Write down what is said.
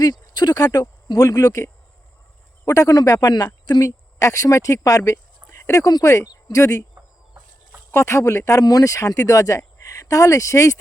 ছোটোখাটো ভুলগুলোকে ওটা কোনো ব্যাপার না, তুমি একসময় ঠিক পারবে, এরকম করে যদি কথা বলে তার মনে শান্তি দেওয়া যায়, তাহলে সেই।